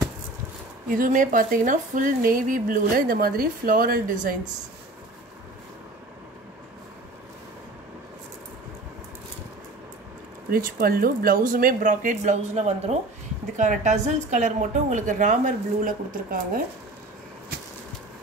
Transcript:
இதுவுமே பார்த்தீங்கன்னா full navy ப்ளூவில் இந்த மாதிரி floral designs. Rich பல்லு, ப்ளவுஸுமே ப்ராக்கெட் ப்ளவுஸில் வந்துடும். இதுக்கான டசல்ஸ் கலர் மட்டும் உங்களுக்கு ராமர் ப்ளூவில் கொடுத்துருக்காங்க.